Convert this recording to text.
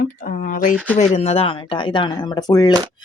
Rate വരുന്നതാണ് കേട്ടോ. ഇതാണ് നമ്മുടെ ഫുള്ള്.